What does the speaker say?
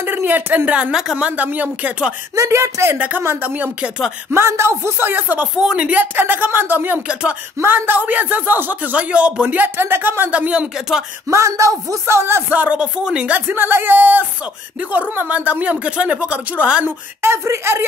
Ndi ri ni a tendana kha maanḓa Muya Mukhethwa? Nṋe ndi a tenda kha maanḓa Muya Mukhethwa, maanḓa o vusaho Yesu vhafuni. Ndi a tenda kha maanḓa a Muya Mukhethwa, maanḓa o vhuyedzedzaho zwoṱhe zwa Yobo. Ndi a tenda kha maanḓa Muya Mukhethwa, maanḓa o vusaho Lazaro vhafuni. Nga dzina ḽa Yesu ndi khou ruma maanḓa Muya Mukhethwa hanefho kha vhutshilo haṋu, every area.